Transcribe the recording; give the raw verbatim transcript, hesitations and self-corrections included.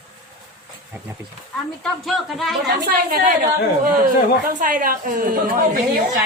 ครับอย่าไป อ่ะไม่ต้องเชื่อก็ได้ บ่ต้องใส่ก็ได้ดอกเออต้องใส่ดอกเออ เข้าไปเดียวกัน